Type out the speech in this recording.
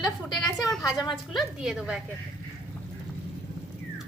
ফুটে গেছে, এবার ভাজা মাছগুলো দিয়ে দেবো একে একে।